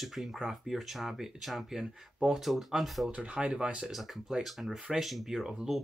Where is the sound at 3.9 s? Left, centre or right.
Centre.